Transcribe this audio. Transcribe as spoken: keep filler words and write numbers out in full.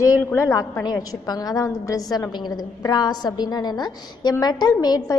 ஜெயிலுக்குள்ளே lock பண்ணி வச்சுருப்பாங்க. அதான் வந்து பிரிசன் அப்படிங்கிறது. பிராஸ் அப்படின்னா என்னென்னா, a metal made by.